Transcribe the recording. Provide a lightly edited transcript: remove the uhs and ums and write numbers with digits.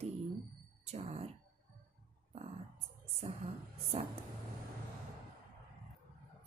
3, 4, 5, 6, 7.